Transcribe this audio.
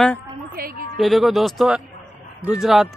ये देखो दोस्तों, गुजरात।